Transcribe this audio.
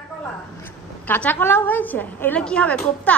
কাঁচা কলাও হয়েছে। এগুলো কি হবে, কোপ্তা?